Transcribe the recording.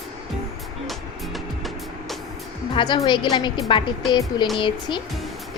ভাজা হয়ে গেলে আমি একটি বাটিতে তুলে নিয়েছি।